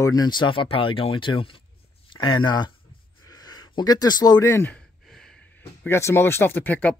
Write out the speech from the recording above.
And stuff. I'm probably going to. And we'll get this load in. We got some other stuff to pick up.